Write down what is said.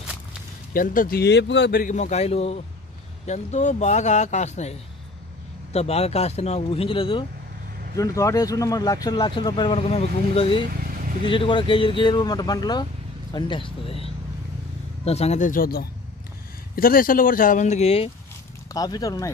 ఎంత ఏపుగా పెరిగి మా కాయలు ఎంతో బాగా కాస్తున్నాయి. ఎంత బాగా కాస్తున్నా ఊహించలేదు. రెండు తోట వేసుకున్నా మనకు లక్షలు లక్షల రూపాయలు మనకు మేము అమ్ముతుంది. ఇది చెట్టు కూడా కేజీలు కేజీలు మన పంటలో పండేస్తుంది. దాని సంగతి చూద్దాం. ఇతర దేశాల్లో కూడా చాలామందికి కాఫీ తోటలు ఉన్నాయి.